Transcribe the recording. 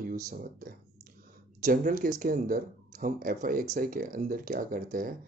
Use समझते हैं। General case के अंदर हम FIXI के अंदर क्या करते हैं?